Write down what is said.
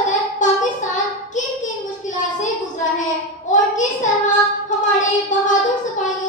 पाकिस्तान किन किन मुश्किलात से गुजरा है और किस तरह हमारे बहादुर सिपाहियों।